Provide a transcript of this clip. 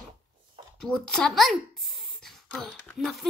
What's happened? Nothing.